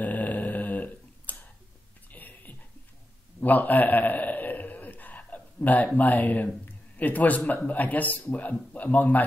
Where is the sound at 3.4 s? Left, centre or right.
Left.